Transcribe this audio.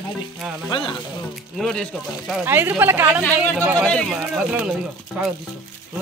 నువ్వు తీసుకో. 5 రూపాయల కాలం. మధ్యలో ఉన్నది, ఇగో సాగర్ తీసుకో.